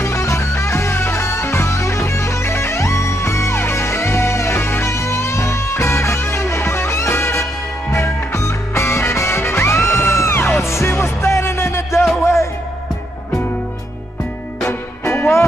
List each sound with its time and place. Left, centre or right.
0.0 s music: left
14.6 s music: left